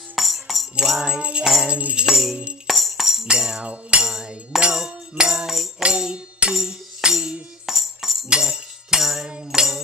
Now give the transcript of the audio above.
Y and Z. Now I know my ABCs. Next time, won't